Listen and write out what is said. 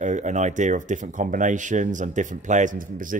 an idea of different combinations and different players in different positions.